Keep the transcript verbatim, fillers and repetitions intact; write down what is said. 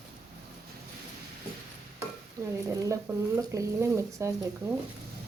ನೋಡಿ, ಇದೆಲ್ಲ ಫುಲ್ಲು ಕ್ಲೀನಾಗಿ ಮಿಕ್ಸ್ ಆಗಬೇಕು.